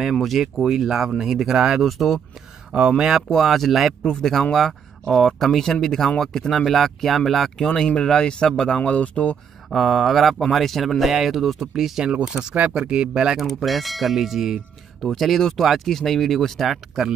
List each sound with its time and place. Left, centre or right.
0.1 s speech: centre
2.7 s speech: centre; by 9.4 s left
9.7 s speech: centre
12.0 s speech: centre
13.5 s speech: centre